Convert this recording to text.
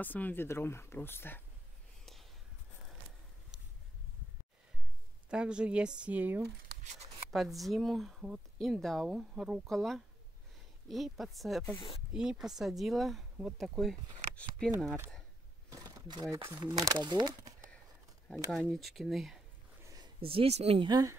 Самым ведром просто. Также я сею под зиму вот индау, рукола. И посадила вот такой шпинат. Называется матадор Ганечкиной. Здесь меня